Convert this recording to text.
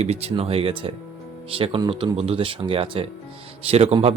বিচ্ছিন্ন হয়ে গেছে। সে এখন নতুন বন্ধুদের সঙ্গে আছে। সেরকমভাবে।